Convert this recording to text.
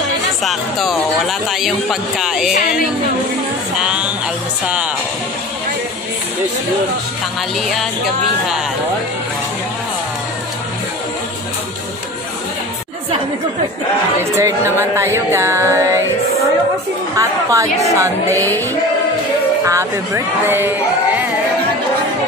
Sakto, wala tayong pagkain ng almusal. Tanghalian, gabihan. Wow. Dessert naman tayo, guys. Hot fudge sundae. Happy birthday! And